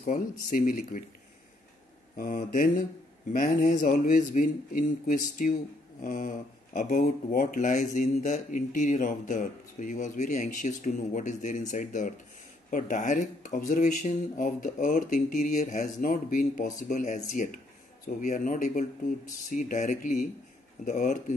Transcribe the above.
Called semi-liquid. Then man has always been inquisitive about what lies in the interior of the earth. So he was very anxious to know what is there inside the earth. A direct observation of the earth interior has not been possible as yet. So we are not able to see directly the earth.